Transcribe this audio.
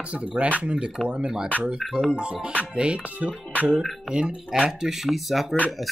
Of aggression and decorum in my proposal. They took her in after she suffered a